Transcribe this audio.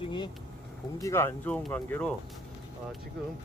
공기가 안 좋은 관계로 지금.